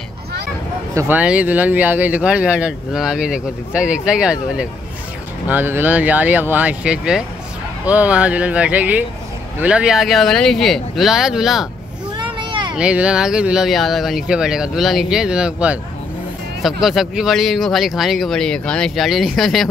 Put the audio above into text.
तो फाइनली दुल्हन भी आ गई, देखो हट, दुल्हन आ गई, देखो दिखता देखता क्या है तो देख। हाँ तो दुल्हन जा रही है अब वहाँ स्टेज पे, वो वहाँ दुल्हन बैठेगी। दूल्हा भी आ गया होगा ना नीचे, दूल्हा आया? दूल्हा नहीं आया। नहीं, दुल्हन आ गई, दूल्हा भी आ रहा होगा, नीचे बैठेगा, दूल्हा नीचे दूल्हा ऊपर। सबको सबकी पड़ी है, इनको खाली खाने की पड़ी है, खाना स्टार्ट ही नहीं कर रहे।